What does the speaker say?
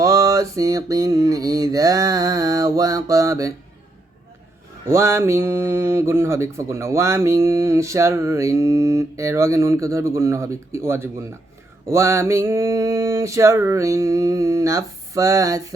গাসিকিন ইযা ওয়াকাব। ওয়া মিন গুণ হবে ইকফা গুণ। ওয়া মিন শাররিন, এর আগে নুনকে ধরবে, গুণ হবে ওয়াজিব গুন্না। ওয়া মিন শাররিন।